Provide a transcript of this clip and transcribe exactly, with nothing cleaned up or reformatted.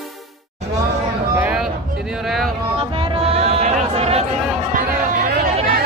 Rel, sini Rel. Kak Vero.